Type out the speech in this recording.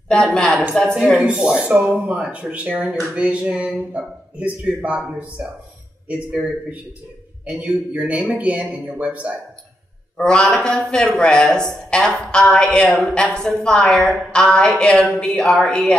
That matters. That's very important. Thank you so much for sharing your vision, history about yourself. It's very appreciative. And your name again and your website. Veronica Fimbres, F-I-M, F as in fire, I-M-B-R-E-S.